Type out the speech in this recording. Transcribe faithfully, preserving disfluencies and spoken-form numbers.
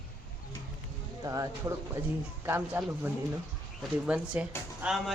તો આ થોડુંક હજી કામ ચાલુ મંદિરનું, બધું બનશે.